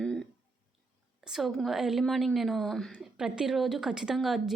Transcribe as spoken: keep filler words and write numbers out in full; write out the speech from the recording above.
So early morning నేను ప్రతిరోజు ఖచ్చితంగా.